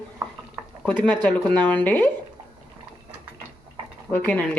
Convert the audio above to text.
కొత్తిమీర చల్లుకుందామండి. ఓకేనండి.